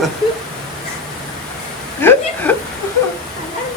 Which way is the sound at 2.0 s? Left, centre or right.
Centre.